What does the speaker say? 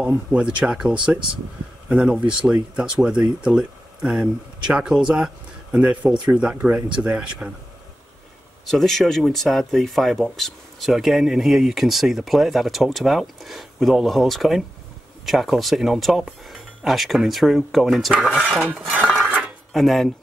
Where the charcoal sits, and then obviously that's where the lit charcoals are, and they fall through that grate into the ashpan. So this shows you inside the firebox. So again, in here you can see the plate that I talked about with all the holes cut in, charcoal sitting on top, ash coming through, going into the ashpan, and then